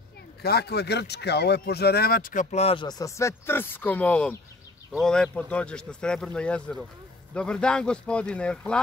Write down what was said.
Kakva Grčka, ovo je Požarevačka plaža sa sve trskom ovom. To lepo dođeš na Srebrno jezero. Dobar dan, gospodine, je li hladno?